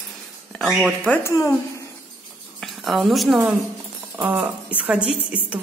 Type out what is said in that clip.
Вот, поэтому нужно исходить из того,